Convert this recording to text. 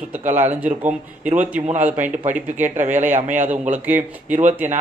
சொத்துக்கள் அழிஞ்சிருக்கும். 23வது பாயிண்ட், படிப்புக்கேற்ற வேலை அமையாது உங்களுக்கு. 24.